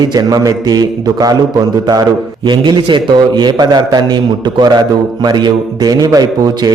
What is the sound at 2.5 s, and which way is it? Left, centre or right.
A man's voice, right.